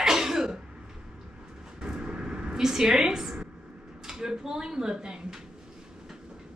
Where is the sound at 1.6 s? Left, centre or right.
Centre.